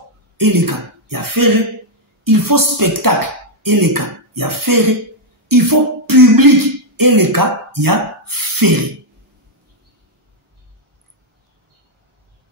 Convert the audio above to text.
Eleka ya Ferre, il faut spectacle eleka ya Ferre, il faut public eleka ya Ferre.